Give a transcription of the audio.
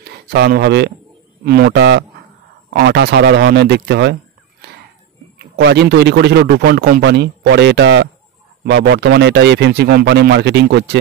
সাধারণভাবে মোটা আঠা সাদা ধরনের দেখতে হয়। কোরাজিন তৈরি করেছিল ডুপন্ট কোম্পানি, পরে এটা বা বর্তমানে এটা FMC company marketing করছে।